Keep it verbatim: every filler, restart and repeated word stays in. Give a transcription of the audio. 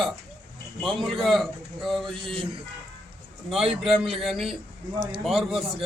మామూలుగా ఆ, ఈ నాయి బ్రాహ్మణులు కానీ, బార్బర్స్.